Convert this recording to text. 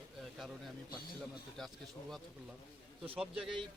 কারণে আমি পারছিলাম না, তো এটা আজকে শুরুয়াত করলাম। তো সব জায়গায়।